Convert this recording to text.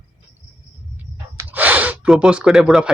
Propose করে পুরো।